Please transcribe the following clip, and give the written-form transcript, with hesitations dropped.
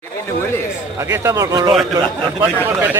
Aquí estamos con los cuatro mosqueteros.